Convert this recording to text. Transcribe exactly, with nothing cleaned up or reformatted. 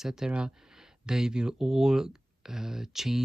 cetera. They will all uh, change.